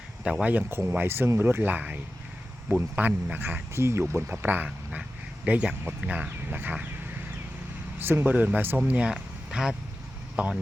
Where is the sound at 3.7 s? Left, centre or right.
Right.